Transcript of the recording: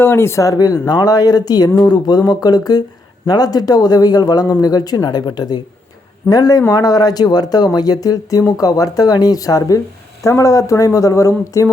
அணி சார்பில் 4800 பொதுமக்களுக்கு நலத்திட்ட உதவிகள் வழங்கும் நிகழ்ச்சி நடைபெற்றது. நெல்லை மாநகராட்சி வர்த்தக மையத்தில் திமுக வர்த்தக அணி சார்பில் தமிழக துணை முதல்வரும் திமுக.